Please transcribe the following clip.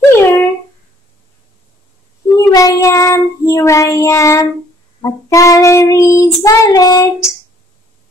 Here. Here I am, here I am. My color is violet.